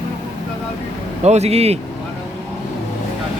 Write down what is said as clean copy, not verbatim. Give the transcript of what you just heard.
Oh, sige.